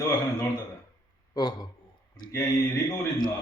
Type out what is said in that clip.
દવાખાને દોડતા હતા. ઓહો. પણ ક્યાંય રિકવરી જ ન.